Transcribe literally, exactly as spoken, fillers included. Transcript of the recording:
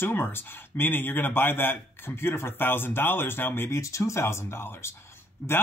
Meaning you're gonna buy that computer for a thousand dollars. Now maybe it's two thousand dollars. That